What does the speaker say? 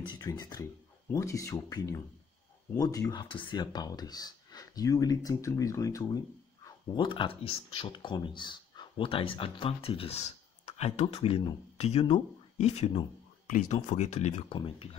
2023. What is your opinion? What do you have to say about this? Do you really think Tinubu is going to win? What are his shortcomings? What are his advantages? I don't really know. Do you know? If you know, please don't forget to leave your comment behind.